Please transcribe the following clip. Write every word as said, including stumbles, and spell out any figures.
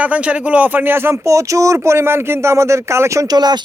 কাতান শাড়িগুলো অফার নিয়ে আসলাম, প্রচুর পরিমাণ কিন্তু আমাদের কালেকশন চলে আসছে।